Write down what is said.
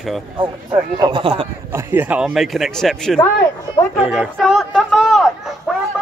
Oh, sorry, you got my back. Yeah, I'll make an exception. Guys, we're going to start the march. We're